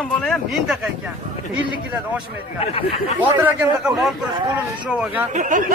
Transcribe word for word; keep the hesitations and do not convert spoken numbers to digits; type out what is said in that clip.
Bola ham mendaqa ekan. ellik kilodan oshmaydigan. Botir akamdaqa molfurush qo'lini ushlab olgan.